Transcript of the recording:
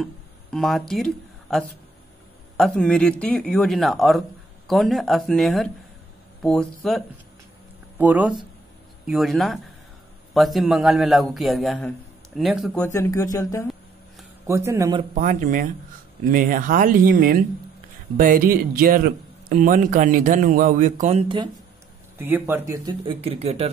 मातृ स्मृति योजना और कौन है स्नेहर पोरोस योजना पश्चिम बंगाल में लागू किया गया है। नेक्स्ट क्वेश्चन की ओर चलते हैं। क्वेश्चन नंबर 5 में हाल ही में बैरी जर्मन का निधन हुआ, वे कौन थे? तो ये प्रतिष्ठित एक क्रिकेटर।